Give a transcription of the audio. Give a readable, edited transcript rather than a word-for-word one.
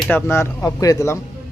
এটা আপনার অফ করে দিলাম।